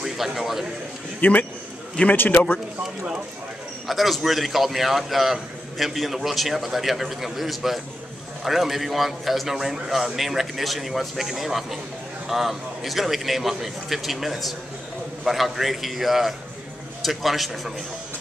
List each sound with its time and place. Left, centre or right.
0.0 s a man's voice: centre
1.2 s a man's voice: left
3.8 s a man's voice: centre